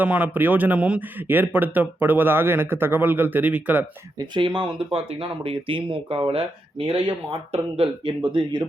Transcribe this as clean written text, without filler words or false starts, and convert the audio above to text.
விதமான பிரயோஜனமும் ஏற்படுத்தப்படுவதாக எனக்கு தகவல்கள் தெரிவிக்கல. நிச்சயமாக வந்து பார்த்தீங்கன்னா நம்முடைய திமுகவில் நிறைய மாற்றங்கள் என்பது.